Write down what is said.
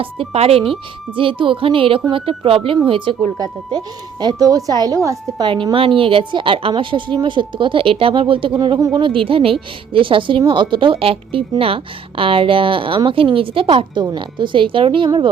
আসতে পারেনি, যেহেতু ওখানে এরকম একটা প্রবলেম হয়েছে কলকাতাতে, তো চাইলেও আসতে পারেনি, মা নিয়ে গেছে। আর আমার শাশুড়ি মা, সত্যি কথা এটা আমার বলতে কোনো রকম কোনো দ্বিধা নেই যে শাশুড়ি মা অতটাও অ্যাক্টিভ না, আর আমাকে নিয়ে যেতে পারতোও না, তো সেই কারণেই আমার।